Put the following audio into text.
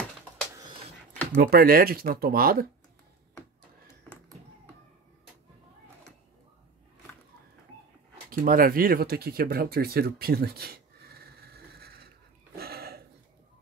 Meu par LED aqui na tomada. Que maravilha, vou ter que quebrar o terceiro pino aqui.